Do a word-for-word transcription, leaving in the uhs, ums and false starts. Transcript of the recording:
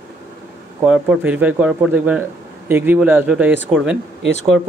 করার পর ভেরিফাই করার পর দেখবেন এগ্রি বলে আসবে, ওটা এস করবেন। এস করার পর।